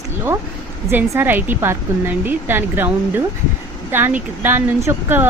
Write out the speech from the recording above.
లో Zensar IT park ఉందండి. దాని గ్రౌండ్, దాని నుంచి ఒక్క